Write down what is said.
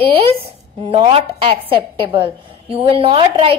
Is not acceptable. You will not write.